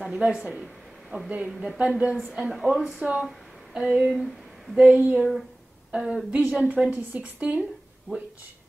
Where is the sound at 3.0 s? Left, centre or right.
Right.